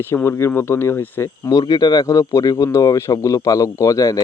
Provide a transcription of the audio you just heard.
দেশি মুরগির মতনই হয়েছে। মুরগিটার এখনো পরিপূর্ণভাবে সবগুলো পালক গজায় নাই।